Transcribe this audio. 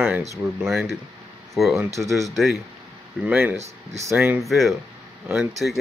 Minds were blinded, for unto this day remaineth the same veil untaken.